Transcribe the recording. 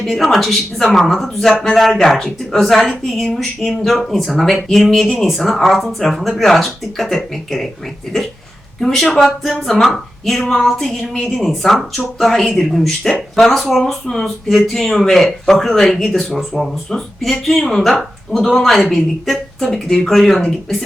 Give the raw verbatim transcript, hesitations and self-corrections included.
Ama çeşitli zamanlarda düzeltmeler gelecektir. Özellikle yirmi üç yirmi dört Nisan'a ve yirmi yedi Nisan'a altın tarafında birazcık dikkat etmek gerekmektedir. Gümüşe baktığım zaman yirmi altı yirmi yedi Nisan çok daha iyidir gümüşte. Bana sormuşsunuz, platinyum ve bakırla ilgili de soru sormuşsunuz. Platinyumun da bu dolunayla birlikte tabii ki de yukarı yönde gitmesi.